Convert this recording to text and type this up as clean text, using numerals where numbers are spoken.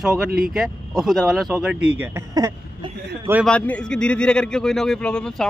Shocker leak है और उधर वाला शॉकर ठीक है। कोई बात नहीं, इसकी धीरे धीरे करके कोई ना कोई प्रॉब्लम।